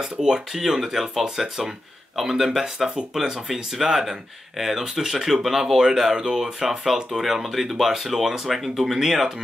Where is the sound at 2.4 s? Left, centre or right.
Centre.